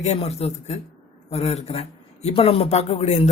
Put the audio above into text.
மருத்துவத்துக்கு வர இருக்கிறேன். இப்போ நம்ம பார்க்கக்கூடிய இந்த